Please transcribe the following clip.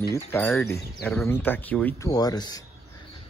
Meio tarde, era pra mim estar aqui 8 horas.